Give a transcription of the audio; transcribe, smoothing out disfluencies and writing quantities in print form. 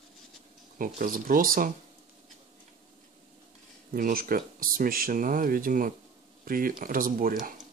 Кнопка сброса немножко смещена, видимо, при разборе.